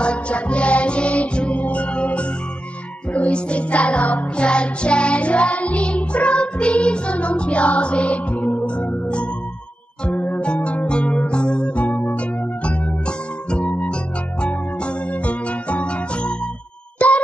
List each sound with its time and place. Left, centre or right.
0.0 s music: left